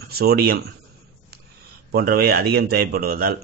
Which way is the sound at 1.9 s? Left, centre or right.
Right.